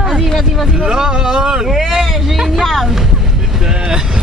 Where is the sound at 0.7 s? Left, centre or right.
Centre.